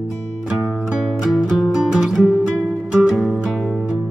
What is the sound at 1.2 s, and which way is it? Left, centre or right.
Music, centre.